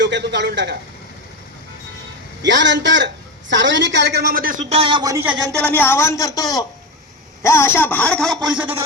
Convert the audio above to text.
डोक्यातून काढून टाका. यानंतर सार्वजनिक कार्यक्रमामध्ये सुद्धा या वणीच्या जनतेला मी आवाहन करतो, ह्या अशा भाडखाऊ पोलीस.